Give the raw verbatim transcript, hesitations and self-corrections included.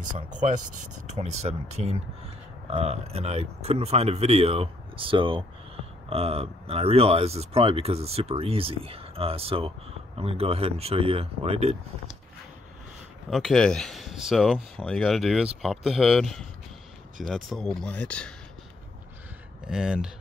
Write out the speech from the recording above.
Nissan Quest twenty seventeen, uh, and I couldn't find a video, so, uh, and I realized it's probably because it's super easy. Uh, so I'm gonna go ahead and show you what I did. Okay, so all you gotta do is pop the hood. See, that's the old light. And